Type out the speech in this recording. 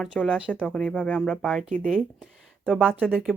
চলে আসে তখন এইভাবে আমরা পার্টি দেই। তো বাচ্চাদেরকে।